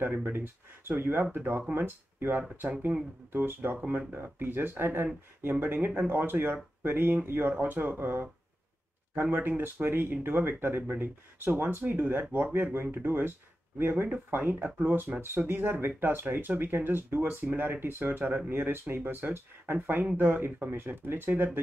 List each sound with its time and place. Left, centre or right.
0.0 s speech: right